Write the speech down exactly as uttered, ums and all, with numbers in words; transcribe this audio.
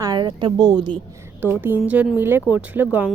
আর একটা বৌদি, তো তিনজন মিলে করছিল। গঙ্গা।